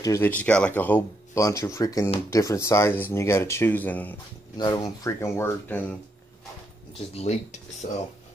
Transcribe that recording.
They just got like a whole bunch of freaking different sizes and you got to choose, and none of them freaking worked and just leaked. So.